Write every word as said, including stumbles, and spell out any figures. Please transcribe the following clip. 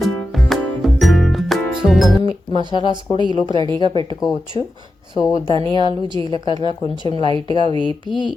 So మనం మసాలాస్ కూడా ఈలోపు రెడీగా పెట్టుకోవచ్చు. సో ధనియాలు, జీలకర్ర కొంచెం లైట్గా వేపి.